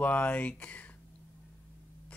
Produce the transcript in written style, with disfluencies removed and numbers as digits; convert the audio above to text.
Like.